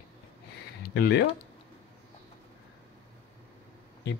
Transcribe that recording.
Leo?